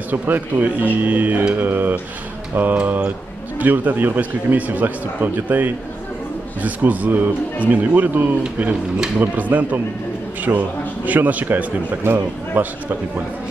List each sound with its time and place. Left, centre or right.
0.1 s a man's voice: right
12.0 s a man's voice: right